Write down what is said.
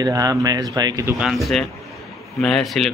रहा महेश भाई की दुकान से, महेश।